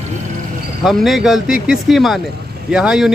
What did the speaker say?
हमने गलती किसकी माने? यहाँ।